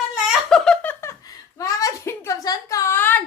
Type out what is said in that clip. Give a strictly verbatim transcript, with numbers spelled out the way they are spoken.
แล้ว มามากินกับฉันก่อน